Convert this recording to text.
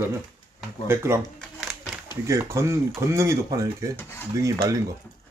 100g. 이게 건능이도 파네, 이렇게. 능이 말린 거.